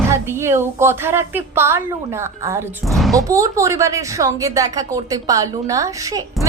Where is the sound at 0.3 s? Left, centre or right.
Centre.